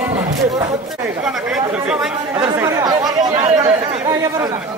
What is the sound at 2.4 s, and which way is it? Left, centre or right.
Chatter, centre.